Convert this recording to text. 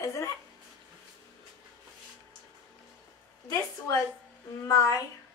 Isn't it? This was my